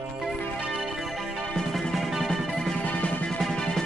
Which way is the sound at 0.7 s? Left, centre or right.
Centre.